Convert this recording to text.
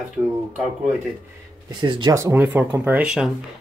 Have to calculate it. This is just only for comparison.